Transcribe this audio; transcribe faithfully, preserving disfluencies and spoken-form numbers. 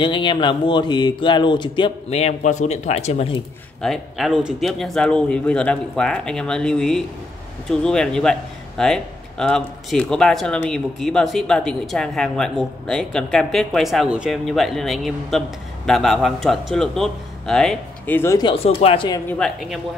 Nhưng anh em là mua thì cứ alo trực tiếp mấy em qua số điện thoại trên màn hình. Đấy, alo trực tiếp nhé. Zalo thì bây giờ đang bị khóa, anh em hãy lưu ý cho giúp em là như vậy. Đấy, à, chỉ có ba trăm năm mươi nghìn một ký, bao ship, ba tỷ ngụy trang, hàng loại một. Đấy, cần cam kết quay sao gửi cho em như vậy nên là anh em yên tâm, đảm bảo hàng chuẩn, chất lượng tốt. Đấy, thì giới thiệu sơ qua cho em như vậy, anh em mua.